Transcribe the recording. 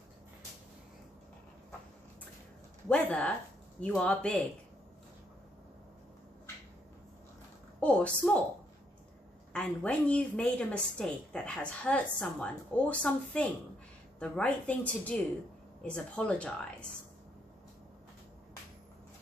Whether you are big or small. And when you've made a mistake that has hurt someone or something, the right thing to do is apologize.